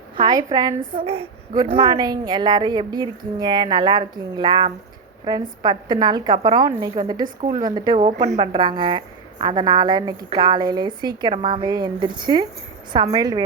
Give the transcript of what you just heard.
Hi friends, good morning. எல்லோரும் எப்படி இருக்கீங்க? நல்லா இருக்கீங்களா? ஃப்ரெண்ட்ஸ், 10 நாளுக்கு அப்புறம் இன்றைக்கி வந்துட்டு ஸ்கூல் வந்துட்டு ஓப்பன் பண்ணுறாங்க. அதனால் இன்றைக்கி காலையிலே சீக்கிரமாகவே எந்திரிச்சு சமையல்.